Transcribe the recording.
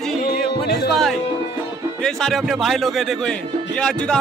जी, ये मनीष भाई, ये सारे अपने भाई लोग हैं। देखो ये अज्जुदा।